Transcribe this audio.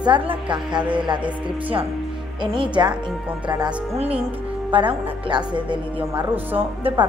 La caja de la descripción. En ella encontrarás un link para una clase del idioma ruso de parte.